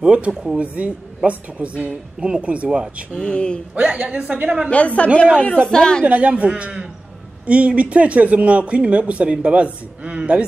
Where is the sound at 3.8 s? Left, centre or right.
Right.